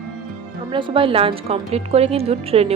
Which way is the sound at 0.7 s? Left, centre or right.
Centre.